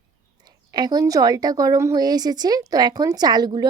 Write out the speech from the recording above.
এখন জলটা গরম হয়ে এসেছে, তো এখন চালগুলো।